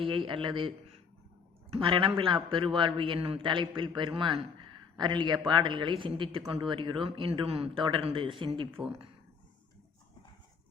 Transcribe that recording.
அல்லது மரணமிலா பெருவாழ்வு என்னும் தலைப்பில் பெருமான் அருளிய பாடல்களை சிந்தித்து கொண்டு வருகிறோம். இன்றும் தொடர்ந்து சிந்திப்போம்.